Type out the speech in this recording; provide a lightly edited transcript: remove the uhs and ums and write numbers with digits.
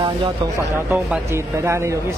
ยอดธงสจโต้งปาจีนไปได้ในยกที่